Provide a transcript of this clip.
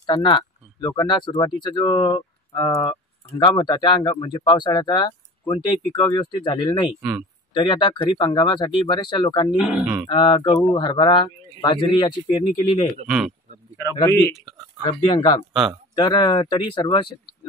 असताना लोकांना सुरुवातीचा जो हंगाम होता त्या हंगाम म्हणजे पावसाळ्याचा कोणतेही पिकं व्यवस्थित झालेलं नाही. तरी आता खरीप हंगामासाठी बऱ्याचशा लोकांनी गहू, हरभरा, बाजरी याची पेरणी केलेली आहे. रब्बी हंगाम. तर तरी सर्व.